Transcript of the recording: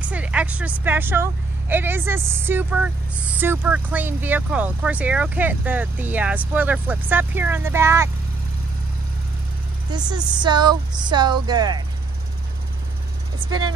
It extra special. It is a super, super clean vehicle. Of course, AeroKit, the spoiler flips up here on the back. This is so, so good. It's been in